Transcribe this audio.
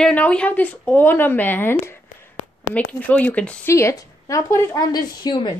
Now we have this ornament. I'm making sure you can see it. Now put it on this human.